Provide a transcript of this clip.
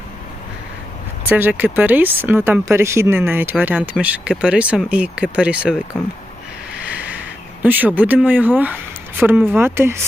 Це вже кипарис, ну там перехідний навіть варіант між кипарисом і кипарисовиком. Ну що, будемо його формувати.